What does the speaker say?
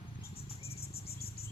(no speech)